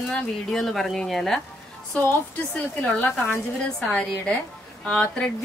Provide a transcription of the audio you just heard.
Video എന്ന് പറഞ്ഞു കഴിഞ്ഞാൽ സോഫ്റ്റ് സിൽക്കിലുള്ള കാഞ്ചീപുരം സാരിയുടെ ത്രെഡ്.